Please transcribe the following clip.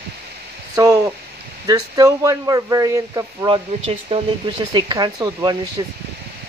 So there's still one more variant of Rod which I still need, which is a cancelled one, which is